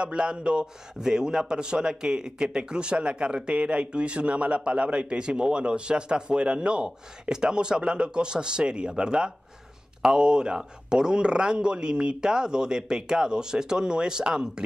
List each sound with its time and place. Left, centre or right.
0.0 s a man's voice: right